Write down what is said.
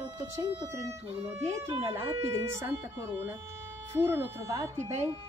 1831, dietro una lapide in Santa Corona, furono trovati ben